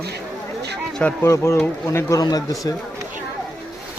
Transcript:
Shirt পরে পরেও অনেক গরম লাগতেছে।